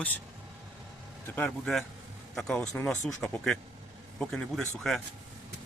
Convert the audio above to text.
Ось. Тепер буде така основна сушка, поки не буде сухе.